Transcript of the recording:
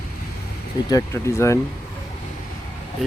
এটা একটা ডিজাইন।